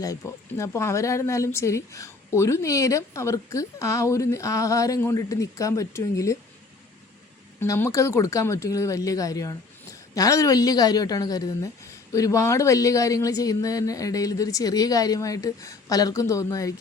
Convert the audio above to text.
ഇപ്പോൾ. അപ്പോൾ അവരായിരുന്നാലും ശരി, ഒരു നേരം അവർക്ക് ആ ഒരു ആഹാരം കൊണ്ടിട്ട് നിൽക്കാൻ പറ്റുമെങ്കിൽ, നമുക്കത് കൊടുക്കാൻ പറ്റുമെങ്കിൽ അത് വലിയ കാര്യമാണ്. ഞാനതൊരു വലിയ കാര്യമായിട്ടാണ് കരുതുന്നത്. ഒരുപാട് വലിയ കാര്യങ്ങൾ ചെയ്യുന്നതിന് ഇടയിൽ ഇതൊരു ചെറിയ കാര്യമായിട്ട് പലർക്കും തോന്നുമായിരിക്കും.